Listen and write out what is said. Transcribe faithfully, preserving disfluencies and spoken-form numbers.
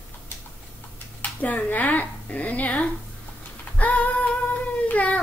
Done that, and then yeah. Uh, that.